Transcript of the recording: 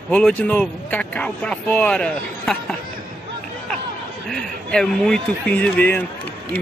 Rolou de novo, Cacau pra fora. É muito fingimento.